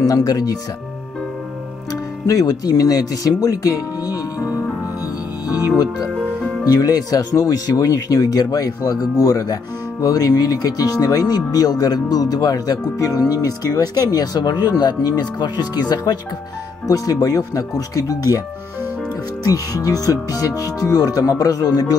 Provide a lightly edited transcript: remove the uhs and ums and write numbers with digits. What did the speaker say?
Нам гордиться. Ну и вот именно эта символика и вот является основой сегодняшнего герба и флага города. Во время Великой Отечественной войны Белгород был дважды оккупирован немецкими войсками и освобожден от немецко-фашистских захватчиков после боев на Курской дуге. В 1954-м образована.